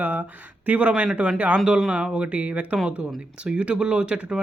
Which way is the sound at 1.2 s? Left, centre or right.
Right.